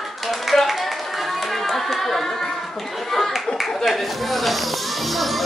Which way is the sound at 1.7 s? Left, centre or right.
Centre.